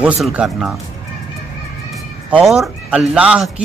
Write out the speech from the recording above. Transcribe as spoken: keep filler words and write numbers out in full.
गुस्ल करना और अल्लाह की।